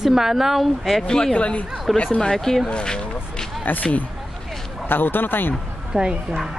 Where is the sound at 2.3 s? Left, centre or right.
Centre.